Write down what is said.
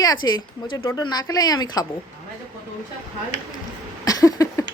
আছে, বলছে ডোডো না খেলেই আমি খাবো।